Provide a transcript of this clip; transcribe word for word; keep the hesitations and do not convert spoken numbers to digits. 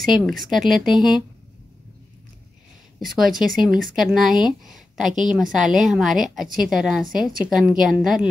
से मिक्स कर लेते हैं। इसको अच्छे से मिक्स करना है ताकि ये मसाले हमारे अच्छी तरह से चिकन के अंदर।